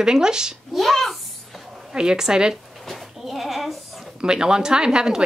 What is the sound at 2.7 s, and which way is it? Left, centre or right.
Bleat, centre.